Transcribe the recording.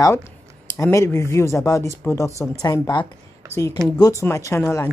Out. I made reviews about this product some time back, so you can go to my channel and